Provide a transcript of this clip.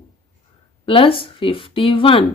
plus 51.